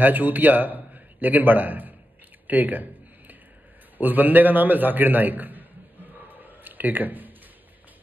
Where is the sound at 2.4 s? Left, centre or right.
Right.